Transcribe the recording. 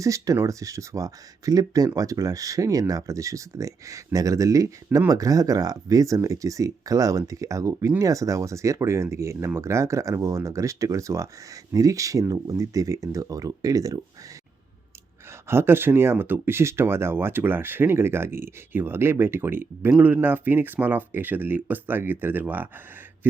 ವಿಶಿಷ್ಟ ನೋಟ ಸೃಷ್ಟಿಸುವ ಫಿಲಿಪ್ ಪ್ಲೇನ್ ವಾಚ್ಗಳ ಶ್ರೇಣಿಯನ್ನು ಪ್ರದರ್ಶಿಸುತ್ತದೆ. ನಗರದಲ್ಲಿ ನಮ್ಮ ಗ್ರಾಹಕರ ಬೇಸನ್ನು ಹೆಚ್ಚಿಸಿ, ಕಲಾವಂತಿಕೆ ಹಾಗೂ ವಿನ್ಯಾಸದ ಹೊಸ ಸೇರ್ಪಡೆಯೊಂದಿಗೆ ನಮ್ಮ ಗ್ರಾಹಕರ ಅನುಭವವನ್ನು ಗರಿಷ್ಠಗೊಳಿಸುವ ನಿರೀಕ್ಷೆಯನ್ನು ಹೊಂದಿದ್ದೇವೆ ಎಂದು ಅವರು ಹೇಳಿದರು. ಆಕರ್ಷಣೀಯ ಮತ್ತು ವಿಶಿಷ್ಟವಾದ ವಾಚ್ಗಳ ಶ್ರೇಣಿಗಳಿಗಾಗಿ ಈವಾಗಲೇ ಭೇಟಿ ಕೊಡಿ ಬೆಂಗಳೂರಿನ Phoenix mall of ಏಷ್ಯಾದಲ್ಲಿ ಹೊಸದಾಗಿ ತೆರೆದಿರುವ.